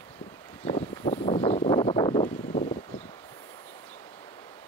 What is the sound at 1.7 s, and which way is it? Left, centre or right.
Wind, centre.